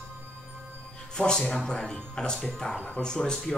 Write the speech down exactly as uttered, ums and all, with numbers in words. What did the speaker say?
Forse era ancora lì, ad aspettarla, col suo respiro.